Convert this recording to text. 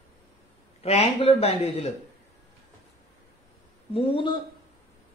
triangular ബാൻഡേജിൽ മൂന്ന്